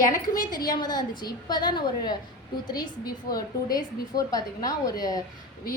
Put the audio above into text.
எனக்குமே தெரியாமல் தான் இருந்துச்சு. இப்போ தான் நான் ஒரு 2 days before பார்த்தீங்கன்னா ஒரு.